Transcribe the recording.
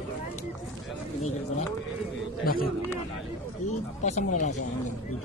Tinigil ko na. Bakit? Ipasa mo na lang sa akin.